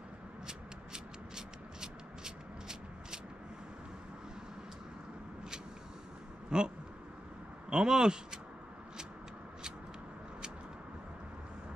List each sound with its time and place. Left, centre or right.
0.5 s a sound: centre
6.5 s speech: right
7.7 s speech: centre